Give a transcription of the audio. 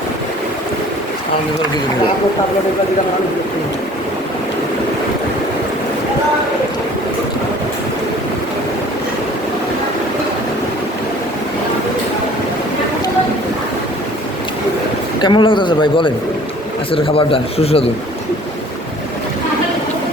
কেমন লাগতেছে ভাই বলেন আজকের খাবারটা? সুস্বাদু।